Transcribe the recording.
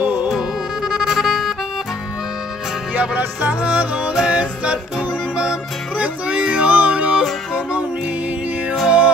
Y abrazado de esa tumba, rezo y lloro como un niño.